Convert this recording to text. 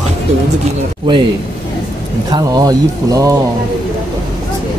肚子给我。喂，你看了衣服喽。